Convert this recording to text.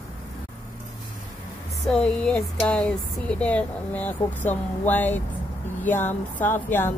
So yes guys, see there, I'm gonna cook some white yam, soft yam.